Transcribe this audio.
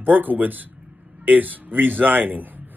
Berkowitz is resigning.